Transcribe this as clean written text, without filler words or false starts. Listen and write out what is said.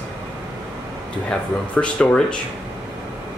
Do have room for storage.